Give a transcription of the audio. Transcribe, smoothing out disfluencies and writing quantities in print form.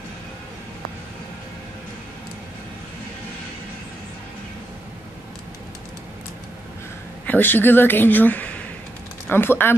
I wish you good luck, Angel. I'm